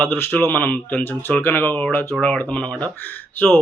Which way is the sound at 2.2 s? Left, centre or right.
Centre.